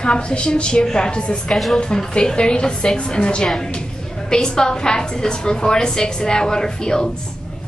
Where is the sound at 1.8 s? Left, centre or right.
Left.